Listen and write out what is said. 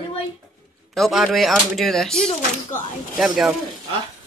Nope, how do we do this? You know where you got. There we go.